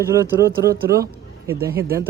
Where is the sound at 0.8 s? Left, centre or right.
Right.